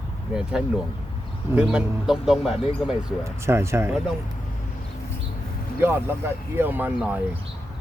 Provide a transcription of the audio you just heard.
เนี่ยใช้หน่วง คือมันตรงๆแบบนี้ก็ไม่สวย ใช่ใช่ มันต้องยอดแล้วก็เอี้ยวมาหน่อย